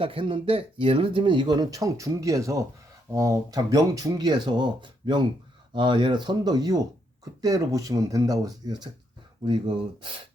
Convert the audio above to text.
시작했는데 예를 들면 이거는 청중기에서 참 명중기에서 예를 선도 이후 그때로 보시면 된다고 우리 그.